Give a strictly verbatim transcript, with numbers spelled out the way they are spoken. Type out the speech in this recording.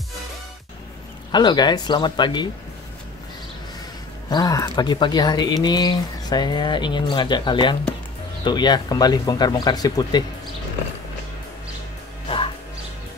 Halo guys, selamat pagi. Ah, pagi-pagi hari ini saya ingin mengajak kalian untuk ya kembali bongkar-bongkar si putih. Ah.